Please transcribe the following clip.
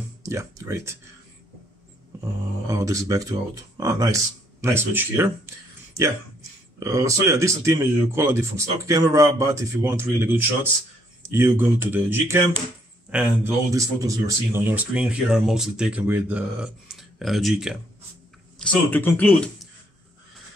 Yeah, great. Oh, this is back to auto. Oh, nice. Nice switch here. Yeah. So yeah, decent image quality from stock camera, but if you want really good shots, you go to the Gcam, and all these photos you're seeing on your screen here are mostly taken with Gcam. So to conclude,